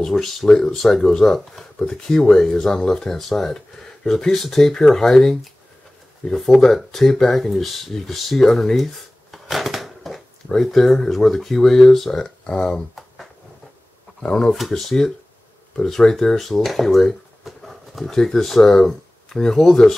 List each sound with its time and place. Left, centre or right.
0.0 s speech: centre
14.5 s speech: centre